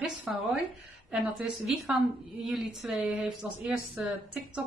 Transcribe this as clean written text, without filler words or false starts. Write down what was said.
Chris van Rooij. En dat is: wie van jullie twee heeft als eerste TikTok